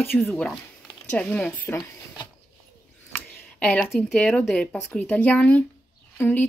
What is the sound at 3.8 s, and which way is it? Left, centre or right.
Speech, centre.